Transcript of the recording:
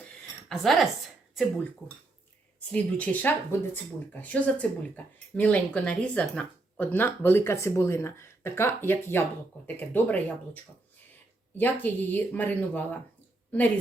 А зараз цибульку. Слідуючий шар буде цибулька. Що за цибулька? Міленько нарізана одна велика цибулина, така, як яблуко, таке добре яблучко. Як я її маринувала? Нарізала.